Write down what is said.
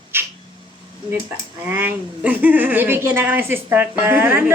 Hindi pa. Ay. Bibigyan na ka ng sister ko.